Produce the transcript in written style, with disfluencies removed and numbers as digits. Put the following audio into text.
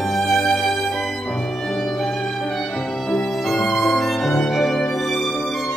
(no speech)